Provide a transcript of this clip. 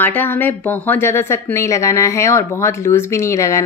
आटा हमें बहुत ज़्यादा सख्त नहीं लगाना है और बहुत लूज़ भी नहीं लगाना।